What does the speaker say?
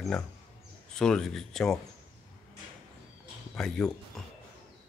ना सूरज की चमक भाइयों।